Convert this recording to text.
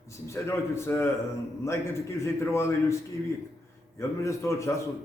80 років — це навіть не такий вже й тривалий людський вік. І от ми вже з того часу.